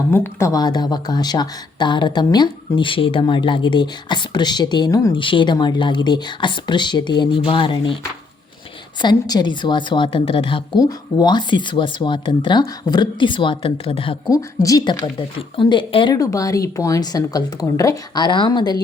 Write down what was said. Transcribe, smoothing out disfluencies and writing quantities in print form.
ಮುಕ್ತವಾದ ಅವಕಾಶ. ತಾರತಮ್ಯ ನಿಷೇಧ ಮಾಡಲಾಗಿದೆ. ಅಸ್ಪೃಶ್ಯತೆಯನ್ನು ನಿಷೇಧ ಮಾಡಲಾಗಿದೆ. ಅಸ್ಪೃಶ್ಯತೆಯ ನಿವಾರಣೆ. ಸಂಚರಿಸುವ ಸ್ವಾತಂತ್ರ್ಯದ ಹಕ್ಕು, ವಾಸಿಸುವ ಸ್ವಾತಂತ್ರ್ಯ, ವೃತ್ತಿ ಸ್ವಾತಂತ್ರ್ಯದ ಹಕ್ಕು, ಜೀತ ಪದ್ಧತಿ. ಒಂದೇ ಎರಡು ಬಾರಿ ಈ ಪಾಯಿಂಟ್ಸನ್ನು ಕಲ್ತ್ಕೊಂಡ್ರೆ ಆರಾಮದಲ್ಲಿ.